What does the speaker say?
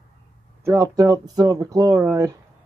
Dropped out the silver chloride.